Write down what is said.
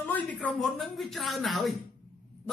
លុយពីក្រុមហ៊ុនហ្នឹងវាច្រើនហើយ។